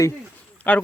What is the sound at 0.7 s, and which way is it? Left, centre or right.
Speech, left.